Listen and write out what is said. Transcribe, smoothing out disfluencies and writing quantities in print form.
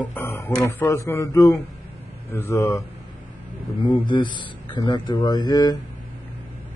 What I'm first going to do is remove this connector right here.